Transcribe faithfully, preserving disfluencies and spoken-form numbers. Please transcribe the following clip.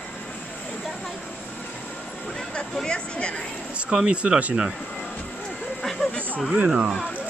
これだったら取りやすいんじゃない？つかみすらしない。すげえな。